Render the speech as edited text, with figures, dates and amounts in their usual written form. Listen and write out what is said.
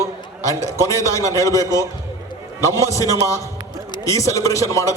And ಕೊನೆಯದಾಗಿ ನಾನು ಹೇಳಬೇಕು, ನಮ್ಮ ಸಿನಿಮಾ ಈ ಸೆಲೆಬ್ರೇಷನ್ ಮಾಡೋದು.